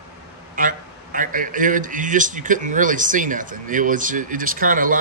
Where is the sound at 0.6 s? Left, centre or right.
Centre.